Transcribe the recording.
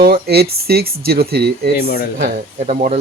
8603। এই model। হ্যাঁ, এটা মডেল।